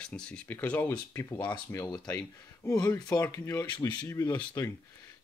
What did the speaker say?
Distances, because always people ask me all the time, oh, how far can you actually see with this thing?